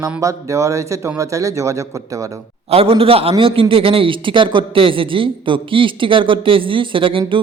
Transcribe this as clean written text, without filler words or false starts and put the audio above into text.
Number দেওয়া রয়েছে, তোমরা চাইলে যোগাযোগ করতে পারো। আর বন্ধুরা, আমিও কিন্তু এখানে স্টিকার করতে এসেছি। তো কি স্টিকার করতে এসেছি সেটা কিন্তু